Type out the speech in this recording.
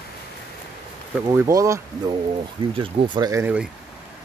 But will we bother? No, we'll just go for it anyway.